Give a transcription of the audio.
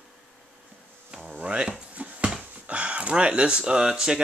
All right, let's check